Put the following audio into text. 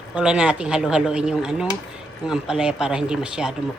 Wala na nating halo-haloin yung ano, yung ampalaya para hindi masyado.